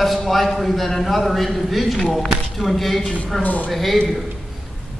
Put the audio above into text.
Less likely than another individual to engage in criminal behavior.